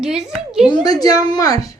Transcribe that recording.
Gözü Bunda cam var.